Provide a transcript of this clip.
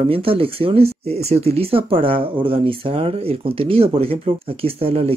Herramienta lecciones se utiliza para organizar el contenido. Por ejemplo, aquí está la